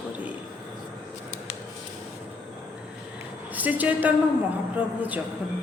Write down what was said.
করি। শ্রীচৈতন্য মহাপ্রভু যখন